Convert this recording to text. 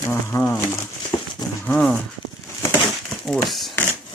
Ага. Ось.